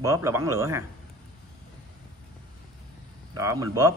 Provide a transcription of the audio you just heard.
Bóp là bắn lửa ha. Đó, mình bóp.